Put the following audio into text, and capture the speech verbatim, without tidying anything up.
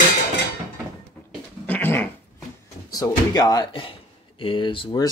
So what we got is, where's